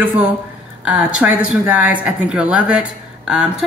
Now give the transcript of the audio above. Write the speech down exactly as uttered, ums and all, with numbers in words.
Beautiful. Uh, try this one, guys. I think you'll love it. Um,